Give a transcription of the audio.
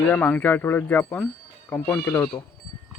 या मागच्या आठवड्यात जे आपण कंपाऊंड केलं होतं.